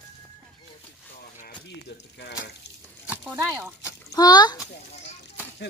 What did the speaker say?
โทรได้เหรอ ฮะ